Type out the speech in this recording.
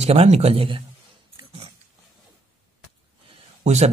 का मान निकल जाएगा। वही सब।